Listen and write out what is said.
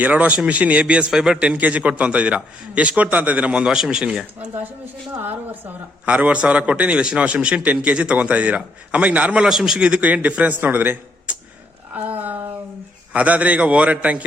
ಎರಡು washing machine ABS fibre 10 kg ಕೊಟ್ಟು ಅಂತ ಇದ್ದೀರಾ. ಎಷ್ಟು ಕೊಡ್ತಾ ಅಂತ ಇದ್ದೀರಾ ಒಂದು ವಾಷಿಂಗ್ ಮಿಷಿನ್ಗೆ? ಒಂದು ವಾಷಿಂಗ್ ಮಿಷಿನ್ 6,500. 6,500 ಕೊಟ್ಟು ನೀವು ಎಷ್ಟಿನ washing machine 10 KG ತಗೊಂತಾ ಇದ್ದೀರಾ. ಅಮ್ಮ, ಈಗ normal washing machine ಇದಕ್ಕೂ ಏನು ಡಿಫ್ರೆನ್ಸ್ ನೋಡಿದ್ರಿ? ಅದಾದ್ರೆ ಈಗ over head tank.